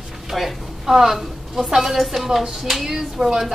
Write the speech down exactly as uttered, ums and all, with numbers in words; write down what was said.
Oh, yeah. Um, well, some of the symbols she used were ones.